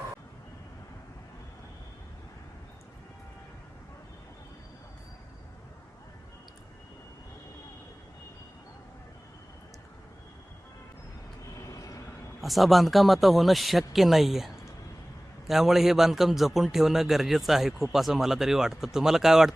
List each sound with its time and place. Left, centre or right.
11.5 s vehicle: left
12.4 s a man's voice: centre